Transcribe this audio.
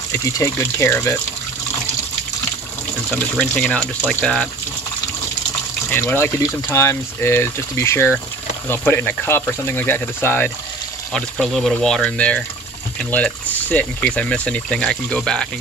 if you take good care of it. And so I'm just rinsing it out just like that. And what I like to do sometimes is, just to be sure, is I'll put it in a cup or something like that to the side. I'll just put a little bit of water in there and let it sit in case I miss anything. I can go back and